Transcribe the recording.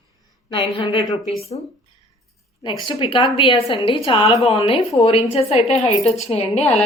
900 rupees. Next peacock diyas అండి, చాలా బాగున్నాయి. 4 ఇంచెస్ అయితే హైట్ వచ్చినాయండి. అలా.